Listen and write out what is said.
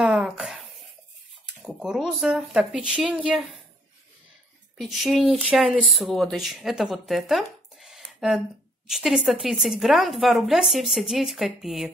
Так, кукуруза. Так, печенье. Печенье чайный солодыч. Это вот это. 430 грамм, 2 рубля 79 копеек.